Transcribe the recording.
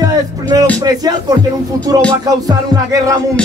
Menospreciar porque en un futuro va a causar una guerra mundial.